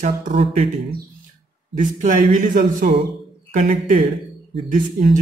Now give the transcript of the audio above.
Shaft rotating. This flywheel is also connected with this engine.